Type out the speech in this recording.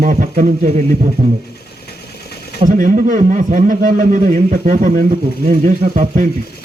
మా పక్క నుంచే వెళ్ళిపోతున్నావు. అసలు ఎందుకు మా స్వర్ణకారుల మీద ఎంత కోపం ఎందుకు? నేను చేసిన తప్పేంటి?